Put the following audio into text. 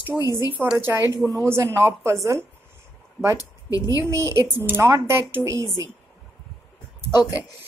Too easy for a child who knows a knob puzzle, but believe me, it's not that too easy. Okay.